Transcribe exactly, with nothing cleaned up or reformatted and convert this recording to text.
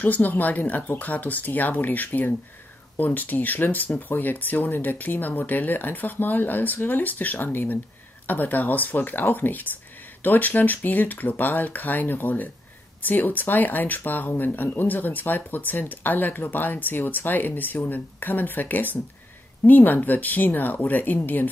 Schluss nochmal den Advocatus Diaboli spielen und die schlimmsten Projektionen der Klimamodelle einfach mal als realistisch annehmen. Aber daraus folgt auch nichts. Deutschland spielt global keine Rolle. C O zwei Einsparungen an unseren zwei Prozent aller globalen C O zwei Emissionen kann man vergessen. Niemand wird China oder Indien.